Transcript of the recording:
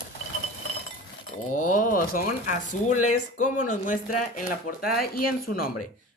Oh, son azules, como nos muestra en la portada y en su nombre.